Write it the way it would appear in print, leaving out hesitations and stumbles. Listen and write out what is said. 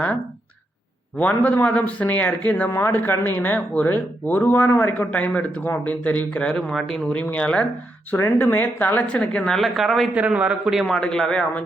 9 மாதம் சினையாக இருக்குது. இந்த மாடு கண்ணுன ஒரு வாரம் வரைக்கும் டைம் எடுத்துக்கும் அப்படின்னு தெரிவிக்கிறாரு மாட்டின் உரிமையாளர். ஸோ ரெண்டுமே தலைச்சனுக்கு நல்ல கறவை திறன் வரக்கூடிய மாடுகளாகவே அமைஞ்சு.